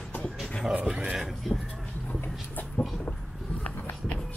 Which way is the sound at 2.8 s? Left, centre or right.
Left.